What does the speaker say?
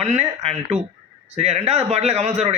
1 and 2. சரியா? ரெண்டாவது பார்ட்டில் கமல் சாரோட.